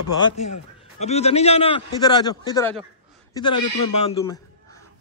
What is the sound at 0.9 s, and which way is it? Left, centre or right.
A man's voice, left.